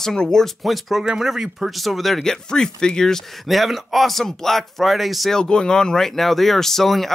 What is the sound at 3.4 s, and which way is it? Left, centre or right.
Speech, centre.